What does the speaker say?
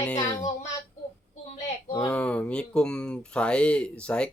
นี่ กลางออกมากลุ่มแรกก่อน เออ มีกลุ่มสาย